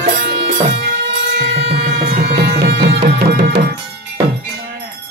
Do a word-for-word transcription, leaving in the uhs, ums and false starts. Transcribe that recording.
(no speech)